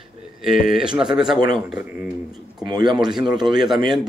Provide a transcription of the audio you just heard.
Es una cerveza, bueno, como íbamos diciendo el otro día también,